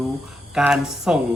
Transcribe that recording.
การส่ง